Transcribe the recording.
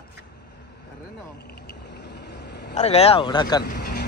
अरे गया ढक्कन।